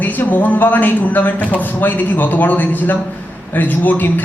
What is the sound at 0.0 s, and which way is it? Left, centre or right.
A man's voice, left.